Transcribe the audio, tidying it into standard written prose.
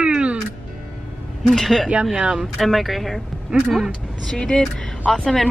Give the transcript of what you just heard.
Yum, yum. And my gray hair. She did awesome, and